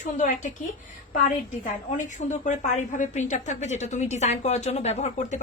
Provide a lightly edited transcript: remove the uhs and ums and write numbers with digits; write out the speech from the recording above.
সুন্দর একটা কি পাড়ের ডিজাইন, অনেক সুন্দর করে পাড়ের ভাবে প্রিন্ট আপ থাকবে, যেটা তুমি ডিজাইন করার জন্য ব্যবহার করতে।